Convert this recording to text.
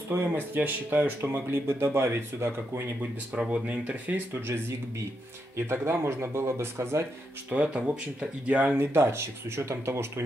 Стоимость, я считаю, что могли бы добавить сюда какой-нибудь беспроводный интерфейс, тот же ZigBee. И тогда можно было бы сказать, что это, в общем-то, идеальный датчик, с учетом того, что у